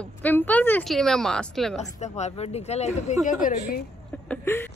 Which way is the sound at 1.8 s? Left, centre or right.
Centre.